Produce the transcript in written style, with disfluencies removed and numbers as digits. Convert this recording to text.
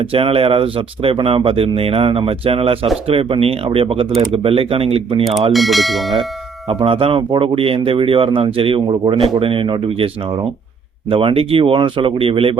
சேனலை யாராவது சப்ஸ்கிரைப் பண்ணாமல் பார்த்துருந்தீங்கன்னா நம்ம சேனலை சப்ஸ்கிரைப் பண்ணி அப்படியே பக்கத்தில் இருக்க பெல் ஐக்கானை கிளிக் பண்ணி ஆல்னு போட்டு வச்சுக்கோங்க. அப்போனா தான் நம்ம போடக்கூடிய எந்த வீடியோவாக இருந்தாலும் சரி உங்களுக்கு உடனே உடனே நோட்டிஃபிகேஷன் வரும். இந்த வண்டிக்கு ஓனர் சொல்லக்கூடிய விலை.